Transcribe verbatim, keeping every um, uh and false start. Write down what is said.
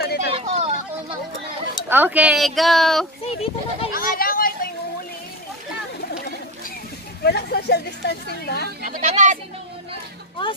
Ako, ako mauna. Okay, go. Say, dito na kayo. Akala ko ito yung huhulihin. Walang social distancing ba? Dapat, dapat. Oh,